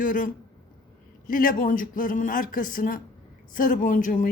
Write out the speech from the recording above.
Lila boncuklarımın arkasına sarı boncuğumu.